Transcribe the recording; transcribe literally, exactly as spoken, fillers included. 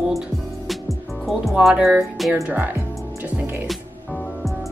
Cold, cold water, air dry, just in case.